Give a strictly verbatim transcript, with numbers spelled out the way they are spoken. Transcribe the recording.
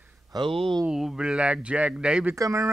Oh, Black Jack Davy coming.